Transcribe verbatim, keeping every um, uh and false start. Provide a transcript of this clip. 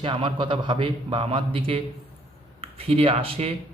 আমার কথা ভাবে বা আমার দিকে ফিরে আসে।